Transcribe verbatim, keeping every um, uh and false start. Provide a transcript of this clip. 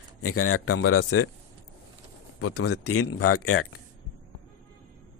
এখানে এক নাম্বার আছে, প্রথমে তিন ভাগ এক।